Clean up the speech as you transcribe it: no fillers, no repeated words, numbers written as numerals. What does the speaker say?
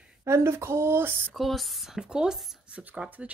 And of course, subscribe to the